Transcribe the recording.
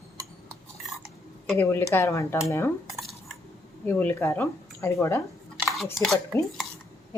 ఇది ఉల్లికారం అంటాం మేము. ఈ ఉల్లికారం అది కూడా మిక్సీ పట్టుకుని.